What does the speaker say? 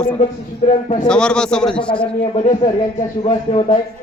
बक्षीस वितरण समोर बघ, समोर. आदरणीय बदे सर यांच्या शुभ हस्ते होत आहे.